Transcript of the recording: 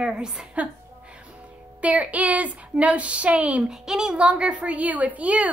There is no shame any longer for you if you